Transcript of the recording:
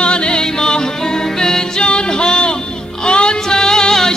ای محبوب جانها، آتش.